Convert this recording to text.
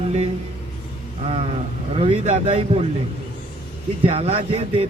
बोलले, रवी दादाही बोलले की ज्याला जे देत.